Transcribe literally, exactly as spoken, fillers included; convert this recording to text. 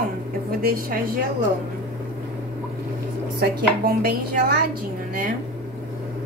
Eu vou deixar gelando. Isso aqui é bom bem geladinho, né?